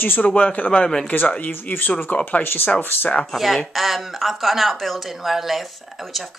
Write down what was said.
Do you sort of work at the moment? Because you've sort of got a place yourself set up, haven't you? I've got an outbuilding where I live, which I've